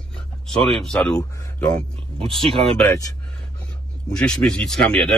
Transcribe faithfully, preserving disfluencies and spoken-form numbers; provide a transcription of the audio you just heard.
Sorry, vzadu. No, buď sticha, nebreč. Můžeš mi říct, kam jedeme?